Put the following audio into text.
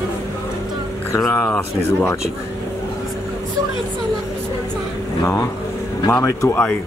Krásny zubáčik. No, máme tu aj